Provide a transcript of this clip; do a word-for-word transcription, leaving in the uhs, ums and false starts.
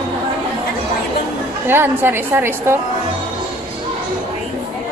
Yan, sari-sari store.